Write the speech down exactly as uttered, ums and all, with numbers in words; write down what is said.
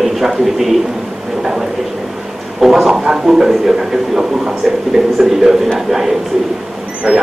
Interactivity นั่นก็แปลว่า engagement ผมว่าสองท่านพูดประเด็นเดียวกันก็คือเราพูดคอนเซ็ปต์ที่เป็นทฤษฎีเดิมนี่แหละคือ I M C พยายาม